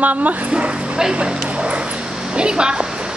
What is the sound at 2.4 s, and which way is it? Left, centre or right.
Speech, right.